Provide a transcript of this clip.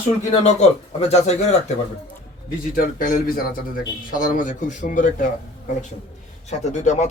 আসল কিনা নকল আপনি যাচাই করে রাখতে পারবেন। ডিজিটাল প্যানেল বিছানা চাদর দেখেন, সাদার মাঝে খুব সুন্দর একটা কালেকশন, সাথে দুইটা।